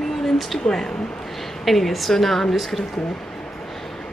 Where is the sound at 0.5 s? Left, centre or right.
Centre.